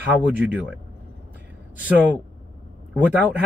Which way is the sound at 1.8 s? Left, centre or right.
Centre.